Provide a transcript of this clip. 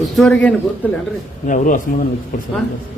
ಉಸ್ತುವಾರಿಗೆ ಏನು ಗುರುತಿಲ್ಲ ಏನ್ರಿ? ಅವರು ಅಸಮಾಧಾನ ವ್ಯಕ್ತಪಡಿಸ್ತಾರೆ.